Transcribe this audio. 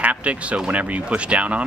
Haptic, so whenever you push down on